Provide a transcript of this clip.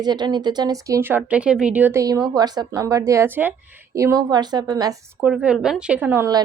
যেটা নিতে চান স্ক্রিনশট রেখে ভিডিওতে imo WhatsApp number দেওয়া আছে, ইমো হোয়াটসঅ্যাপে মেসেজ করে ফেলবেন, সেখানে অনলাইন।